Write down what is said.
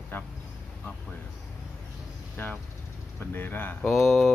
Cap apa ya? Cap bendera. Oh.